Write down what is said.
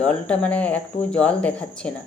জলটা মানে একটু জল দেখাচ্ছে না।